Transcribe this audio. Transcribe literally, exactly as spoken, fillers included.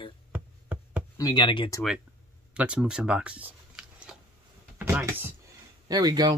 We gotta get to it. Let's move some boxes. Nice. There we go.